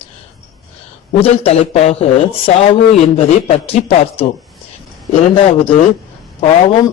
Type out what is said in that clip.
முதல் தலைப்பாக சாவு என்பதை பற்றி பார்த்தோம். இரண்டாவது பாவம்.